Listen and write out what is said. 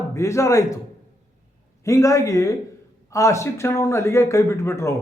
ಬೇಜಾರಾಯಿತು. ಹೀಗಾಗಿ ಆ ಶಿಕ್ಷಣವನ್ನು ಅಲ್ಲಿಗೆ ಕೈ ಬಿಟ್ಬಿಟ್ರು ಅವರು.